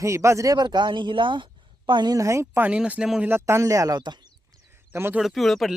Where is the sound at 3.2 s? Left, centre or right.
Right.